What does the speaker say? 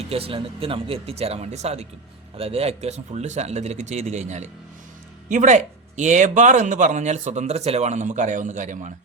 ഇക്വേഷനിലേക്ക് നമുക്ക് എത്തിച്ചേരാൻ വേണ്ടി സാധിക്കും. അതായത് ഇക്വേഷൻ ഫുള്ള് ഇതിലേക്ക് ചെയ്ത് കഴിഞ്ഞാൽ ഇവിടെ എ ബാർ എന്ന് പറഞ്ഞു കഴിഞ്ഞാൽ സ്വതന്ത്ര ചെലവാണ്, നമുക്കറിയാവുന്ന കാര്യമാണ്.